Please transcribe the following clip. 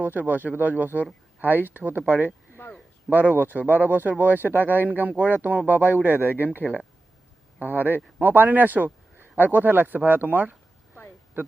বছর বয়স হবে, 10 বছর হাইস্ট হতে পারে, 12 বছর। 12 বছর বয়সে টাকা ইনকাম করে তোমার বাবাই উড়াই দেয় গেম খেলা। আরে মা, পানি নিয়ে আসো। আর কোথায় লাগছে ভাইয়া তোমার? তো?